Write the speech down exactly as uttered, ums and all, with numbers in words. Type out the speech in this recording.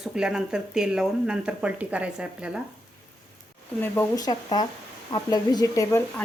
सुकल्यानंतर तेल लावून नंतर पलटी करायचं आहे आपल्याला. तुम्ही बघू शकता, आपलं व्हेजिटेबल.